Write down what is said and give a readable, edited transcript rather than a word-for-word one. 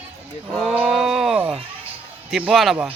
โอ้ ทิมพ่อแล้วบ่